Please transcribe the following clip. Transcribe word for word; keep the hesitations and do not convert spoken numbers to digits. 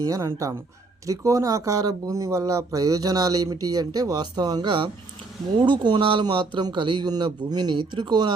అని అంటాము. త్రికోణాకార భూమి వల్ల ప్రయోజనాలు ఏమిటి అంటే, వాస్తవంగా మూడు కోణాలు మాత్రం కలిగి ఉన్న భూమిని త్రికోణ.